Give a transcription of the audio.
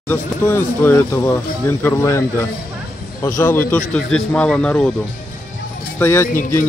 Достоинство этого Винтерленда, пожалуй, то, что здесь мало народу. Стоять нигде.